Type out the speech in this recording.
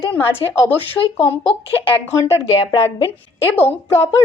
মাঝে অবশ্যই কমপক্ষে 1 ঘন্টার গ্যাপ রাখবেন এবং প্রপার।